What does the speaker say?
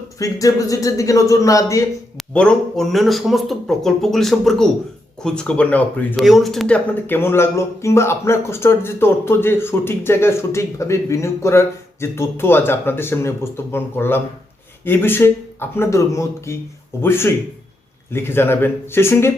Fixed ডিপোজিটের দিকে নজর না দিয়ে বরং অন্যান্য সমস্ত প্রকল্পগুলি সম্পর্কেও খোঁজখবর নেওয়া প্রয়োজন। এই অনুষ্ঠানটি আপনাদের কেমন লাগলো, কিংবা আপনার কষ্টার্জিত অর্থ যে সঠিক জায়গায় সঠিকভাবে বিনিয়োগ করার যে তথ্য আজ আপনাদের সামনে উপস্থাপন করলাম, এই বিষয়ে আপনাদের অভিমত কি অবশ্যই লিখে জানাবেন। সেই সঙ্গে।